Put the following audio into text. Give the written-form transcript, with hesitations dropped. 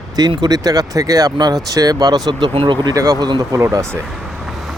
3 কোটি টাকার থেকে আপনার হচ্ছে 12, 14, 15 কোটি টাকা পর্যন্ত প্লট আছে।